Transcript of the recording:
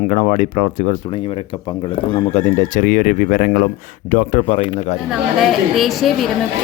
അങ്കണവാടി പ്രവർത്തകർ തുടങ്ങിയവരൊക്കെ പങ്കെടുത്തു. നമുക്കതിന്റെ ചെറിയൊരു വിവരങ്ങളും ഡോക്ടർ പറയുന്ന കാര്യങ്ങളും. നമ്മുടെ ദേശീയ.